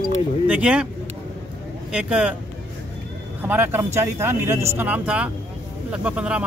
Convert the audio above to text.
देखिए, एक हमारा कर्मचारी था नीरज, उसका नाम था, लगभग 15